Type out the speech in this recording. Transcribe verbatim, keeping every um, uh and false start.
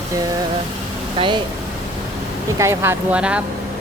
เจอไกด์ พี่ไกด์พาทัวร์นะครับ